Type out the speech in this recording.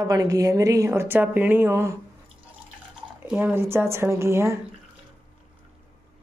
बन गई है मेरी, और चाय पीनी हो, यह मेरी चाय छन गई है।